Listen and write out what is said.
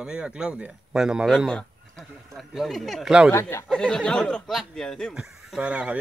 Amiga Claudia. Bueno, Mabelma. Claudia. Claudia. Para Javier.